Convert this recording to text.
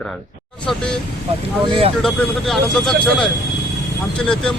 राहावे. साठी आणि क्रीडाप्रेमीसाठी आनंदाचा क्षण आहे. आमचे नेते.